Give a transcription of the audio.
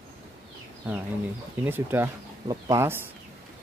Nah, ini sudah lepas.